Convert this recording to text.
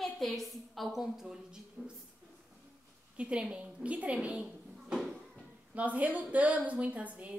Submeter-se ao controle de Deus. Que tremendo, que tremendo. Nós relutamos muitas vezes.